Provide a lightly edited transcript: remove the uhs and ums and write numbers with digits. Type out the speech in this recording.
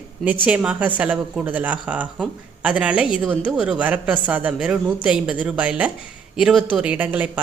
நிச்சயமாக செலவு கூடுதலாக ஆகும். அதனால் இது வந்து ஒரு வரப்பிரசாதம். வெறும் 150 ரூபாயில் 21 இடங்களை.